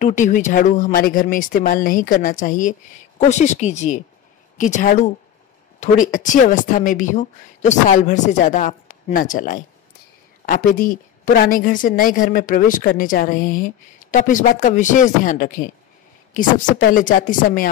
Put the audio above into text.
टूटी हुई झाड़ू हमारे घर में इस्तेमाल नहीं करना चाहिए। कोशिश कीजिए कि झाड़ू थोड़ी अच्छी अवस्था में भी हो जो साल भर से ज़्यादा आप ना चलाएं। आप यदि पुराने घर से नए घर में प्रवेश करने जा रहे हैं तो आप इस बात का विशेष ध्यान रखें कि सबसे पहले जाते समय।